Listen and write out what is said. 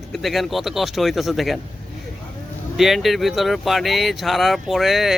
দেখেন কত কষ্ট হইতেছে। দেখেন টেন্টের ভিতরের পানি ছাড়ার পরে।